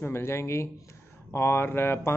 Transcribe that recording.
में मिल जाएंगी। और।